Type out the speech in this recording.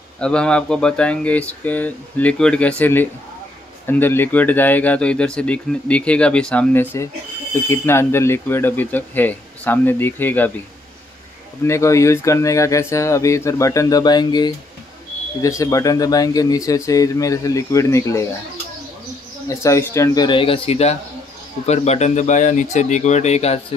अब हम आपको बताएंगे इसके लिक्विड कैसे अंदर लिक्विड जाएगा, तो इधर से दिखेगा भी सामने से, तो कितना अंदर लिक्विड अभी तक है सामने दिखेगा भी। अपने को यूज़ करने का कैसा है, अभी इधर बटन दबाएंगे, इधर से बटन दबाएंगे, नीचे से इसमें जैसे लिक्विड निकलेगा। ऐसा स्टैंड पे रहेगा सीधा, ऊपर बटन दबाया, नीचे लिक्विड एक हाथ से।